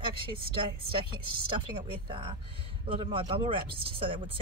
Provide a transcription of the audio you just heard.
Actually stuffing it with a lot of my bubble wrap just so they would